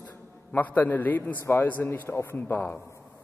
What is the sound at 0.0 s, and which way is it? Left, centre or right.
A man's voice, left.